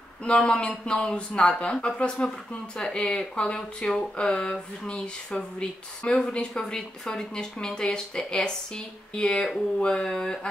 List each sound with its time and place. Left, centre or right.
0.2 s speech: centre